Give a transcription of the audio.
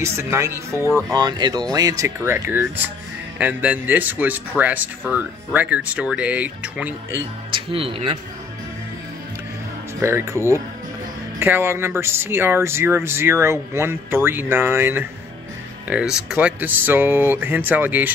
In 94 on Atlantic Records, and then this was pressed for Record Store Day 2018. It's very cool. Catalog number CR00139. There's Collective Soul, Hints, Allegations.